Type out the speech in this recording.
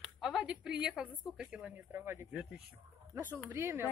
А Вадик приехал за сколько километров, Вадик? 2000. Нашел время.